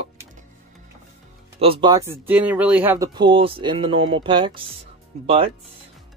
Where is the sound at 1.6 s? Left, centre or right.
Centre.